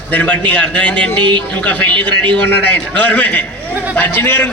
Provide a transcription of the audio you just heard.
దాన్ని బట్టి నీకు అర్థమైంది ఏంటి? ఇంకా పెళ్ళికి రెడీగా ఉన్నాడు ఆయన. నోర్మే అర్జున్ గారు.